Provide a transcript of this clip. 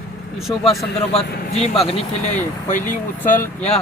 हिशोबासंदर्भात जी मागणी केली आहे, पहिली उचल या.